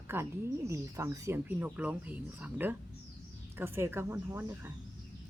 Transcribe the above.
อากาศดีดี ฟังเสียงพี่นกร้องเพลงให้ฟังเด้อ กาแฟก็ฮ้อนๆ เด้อค่ะ